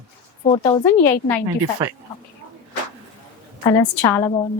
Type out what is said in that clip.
4895. 95. Okay, colours చాలా బాగున్నాయి.